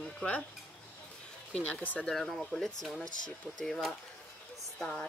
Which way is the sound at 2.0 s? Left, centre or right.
Centre.